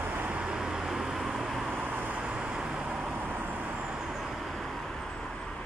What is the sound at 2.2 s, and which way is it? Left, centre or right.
Vehicle, centre.